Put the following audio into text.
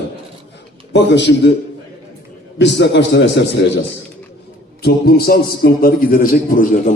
Bakın şimdi biz size kaç tane eser sayacağız. Toplumsal sıkıntıları giderecek projelerden.